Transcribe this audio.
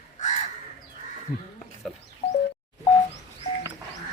चला.